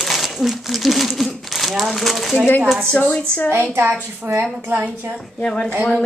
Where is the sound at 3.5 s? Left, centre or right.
Right.